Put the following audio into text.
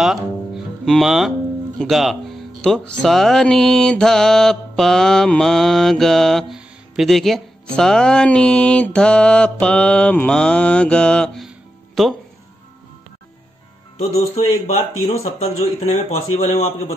म गा, तो सा नी धा पा म गा। फिर देखिए सा नी धा पा म गा। तो दोस्तों एक बार तीनों सप्तक जो इतने में पॉसिबल है वो आपके।